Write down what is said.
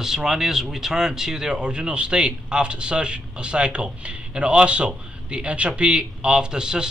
The surroundings return to their original state after such a cycle, and also the entropy of the